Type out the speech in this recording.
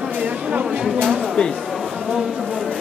Space.